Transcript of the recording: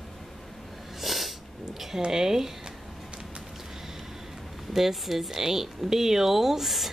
Okay. This is Aunt Bill's.